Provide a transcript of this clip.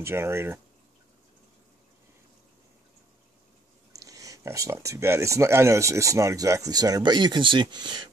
Generator. That's not too bad. It's not. I know it's not exactly centered, but you can see.